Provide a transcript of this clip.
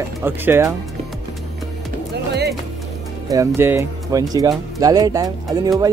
अक्षया, हे आमचे वंशिका. जाले टायम अजून येवपाचे.